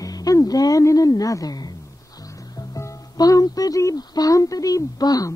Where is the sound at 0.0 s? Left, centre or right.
Left.